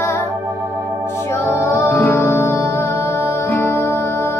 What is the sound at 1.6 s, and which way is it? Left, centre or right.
Music, left.